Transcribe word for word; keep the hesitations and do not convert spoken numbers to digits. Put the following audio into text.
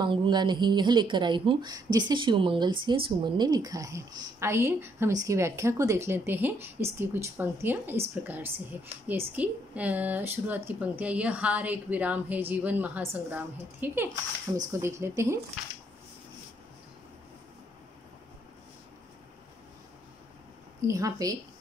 मांगूंगा नहीं यह लेकर आई हूँ, जिसे शिवमंगल सिंह सुमन ने लिखा है। आइए हम इसकी व्याख्या को देख लेते हैं। इसकी कुछ पंक्तियाँ इस प्रकार से है। ये इसकी शुरुआत की पंक्तियाँ, यह हार एक विराम है, जीवन महासंग्राम है। ठीक है, हम इसको देख लेते हैं। यहाँ पे।